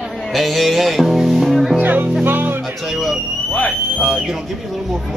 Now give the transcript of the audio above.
Hey, hey, hey. I tell you what. What? You know, give me a little more.